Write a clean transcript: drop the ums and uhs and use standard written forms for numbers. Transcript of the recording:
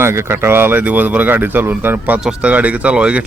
मागे कटाळा आलाय दिवसभर गाडी चालवून, कारण 5 वाजता गाडी चालवाय घेतली.